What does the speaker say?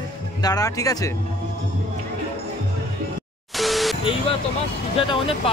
দ্বারা, ঠিক আছে। এইবার তোমার সিধা টাউনে।